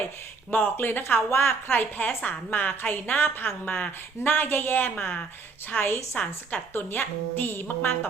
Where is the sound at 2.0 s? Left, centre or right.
Left.